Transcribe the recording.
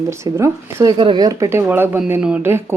ಕುಂದಿರ್ಸಿದ್ರು. So ಈಗ ರವಿವಾರ ಪೇಟೆ ಒಳಗೆ ಬಂದೆ ನೋಡ್ರಿ.